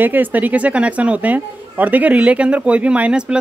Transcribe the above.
देखिए इस तरीके से कनेक्शन होते हैं। और देखिए रिले के अंदर कोई भी माइनस प्लस।